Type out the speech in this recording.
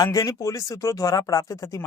અંગેની પોલીસ સૂત્રો દ્વારા પ્રાપ્ત થતી.